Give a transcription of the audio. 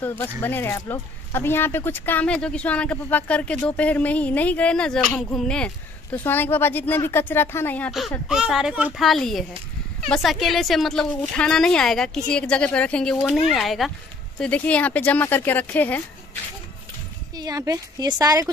तो बस बने रहे आप लोग। अभी यहाँ पे कुछ काम है जो कि सुहाना के पापा करके दोपहर में ही नहीं गए ना जब हम घूमने, तो सुहाना के पापा जितने भी कचरा था ना यहाँ पे छत पे सारे को उठा लिए हैं। बस अकेले से मतलब उठाना नहीं आएगा, किसी एक जगह पे रखेंगे वो नहीं आएगा। तो देखिए यहाँ पे जमा करके रखे हैं, यहाँ पे ये सारे कुछ।